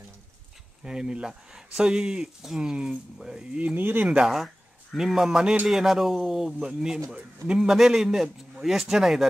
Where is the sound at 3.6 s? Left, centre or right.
Centre.